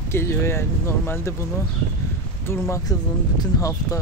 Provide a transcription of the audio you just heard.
Geliyor yani. Normalde bunu durmaksızın bütün hafta.